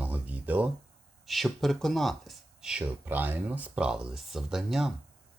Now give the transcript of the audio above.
Відео, щоб переконатись, що ви правильно справились з завданням.